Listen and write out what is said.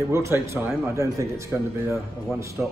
It will take time. I don't think it's going to be a one-stop.